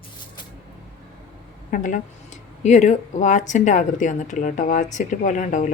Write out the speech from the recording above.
കണ്ടല്ലോ, ഈ ഒരു വാച്ചിന്റെ ആകൃതി വന്നിട്ടുള്ളത് കേട്ടോ. വാച്ചിട്ട് പോലെ ഉണ്ടാവുമല്ലോ.